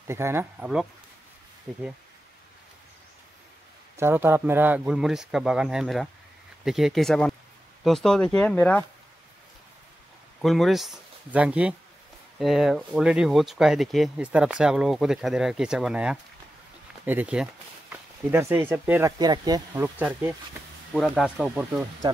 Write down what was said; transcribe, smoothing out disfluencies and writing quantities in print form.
देखा है ना आप लोग, देखिए चारों तरफ मेरा गुलमरिच का बागान है मेरा। देखिए कैसा बना दोस्तों, देखिए मेरा गुलमरिच झांकी ऑलरेडी हो चुका है। देखिए इस तरफ से आप लोगों को दिखा दे रहा है कैसा बनाया। ये देखिए इधर से इसे पेड़ रख के हम लोग चढ़ के पूरा घास का ऊपर पे चढ़।